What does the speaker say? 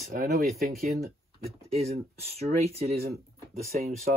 I know what you're thinking, it isn't straight, it isn't the same size.